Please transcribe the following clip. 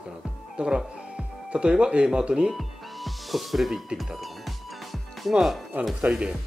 かなと。だから例えば A マートにコスプレで行ってみたとかね。今2人で。